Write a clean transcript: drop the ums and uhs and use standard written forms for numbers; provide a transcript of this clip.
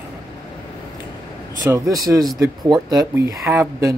So this is the port that we have been